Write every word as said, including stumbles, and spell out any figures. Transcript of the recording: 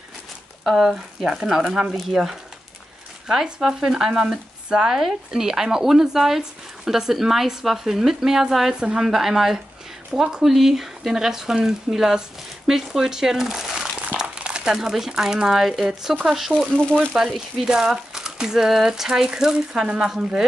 Äh, ja, genau, dann haben wir hier Reiswaffeln, einmal mit Salz, nee, einmal ohne Salz. Und das sind Maiswaffeln mit Meersalz. Dann haben wir einmal Brokkoli, den Rest von Milas Milchbrötchen. Dann habe ich einmal äh, Zuckerschoten geholt, weil ich wieder diese Thai-Curry-Pfanne machen will.